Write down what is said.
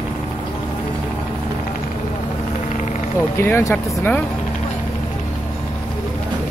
ও green line ছাড়তেছে না?